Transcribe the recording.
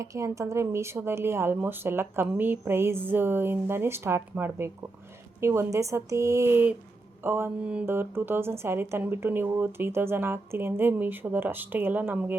ಯಾಕೆ ಅಂತಂದರೆ ಮೀಶೋದಲ್ಲಿ ಆಲ್ಮೋಸ್ಟ್ ಎಲ್ಲ ಕಮ್ಮಿ ಪ್ರೈಸಿಂದನೇ ಸ್ಟಾರ್ಟ್ ಮಾಡಬೇಕು. ನೀವು ಒಂದೇ ಸತಿ ಒಂದು 2000 ಸ್ಯಾರಿ ತಂದುಬಿಟ್ಟು ನೀವು 3000 ಹಾಕ್ತೀನಿ ಅಂದರೆ ಮೀಶೋದವ್ರು ಅಷ್ಟಿಗೆಲ್ಲ ನಮಗೆ.